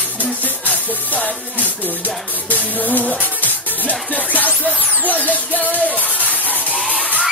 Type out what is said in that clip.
หรือฉันอาจจะฝันอยู่ก็ยังไม่รู้ อยากจะถามเธอว่ายังไง